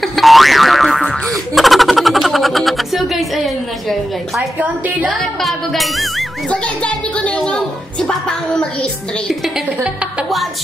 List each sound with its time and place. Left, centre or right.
0.0 s boing: centre
4.6 s a woman's voice: centre
5.4 s speech: centre
6.5 s a sound: centre
9.4 s music: centre